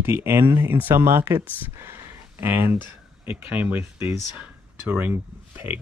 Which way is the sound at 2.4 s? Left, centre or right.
Right.